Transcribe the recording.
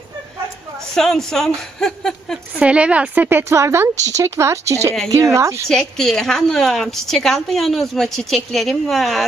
Son son. Sele var, sepet vardan çiçek var, çiçek, gül var. Çiçek diye hanım, çiçek almıyorsunuz mu? Çiçeklerim var.